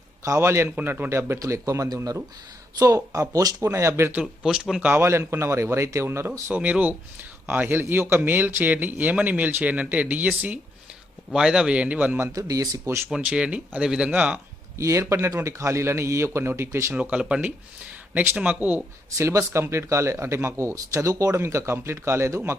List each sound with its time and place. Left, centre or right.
0.2 s speech: right
4.4 s speech: centre
4.8 s a man's voice: right
5.0 s speech: right
6.5 s a man's voice: centre
11.3 s speech: centre
12.3 s speech: right
13.1 s a man's voice: centre
14.8 s speech: right
16.9 s a man's voice: centre
19.1 s speech: right